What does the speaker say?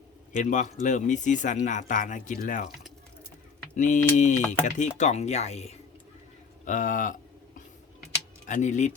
เห็นบ่ เริ่มมีสีสันหน้าตาน่ากินแล้ว นี่กะทิกล่องใหญ่ อันนี้ลิตร